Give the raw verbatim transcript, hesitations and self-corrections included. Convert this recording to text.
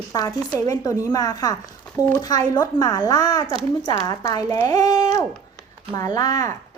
ตาที่เซเว่นตัวนี้มาค่ะ ปูไทยรสหม่าล่าจ้ะพี่มุจ๋าตายแล้ว หม่าล่า